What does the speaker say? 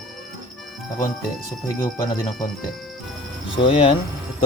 Na konti. So, pahigupan natin ng konti. So, ayan. Ito.